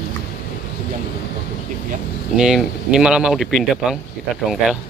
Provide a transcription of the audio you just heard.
Yang belum produktif ya. Ini malah mau dipindah, Bang. Kita dongkel.